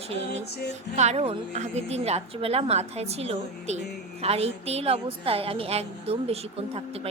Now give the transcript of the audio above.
সেরে নিই, কারণ আগের দিন রাত্রিবেলা মাথায় ছিল তেল, আর এই তেল অবস্থায় আমি একদম বেশিক্ষণ থাকতে পারি।